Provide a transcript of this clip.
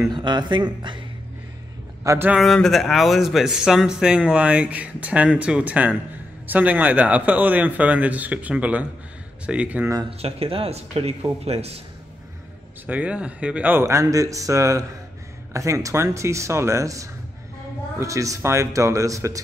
I think, I don't remember the hours, but it's something like 10 till 10. Something like that. I'll put all the info in the description below so you can check it out. It's a pretty cool place. So yeah, here we go. Oh, and it's I think 20 soles, which is $5 for 2.